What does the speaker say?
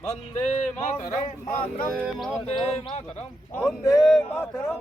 বন্দে মাতরম, বন্দে মাতরম, বন্দে মাতরম।